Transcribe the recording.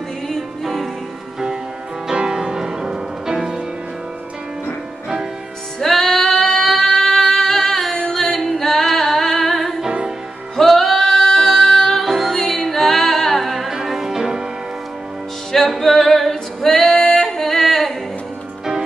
Thee peace. Silent night, holy night, shepherds quake.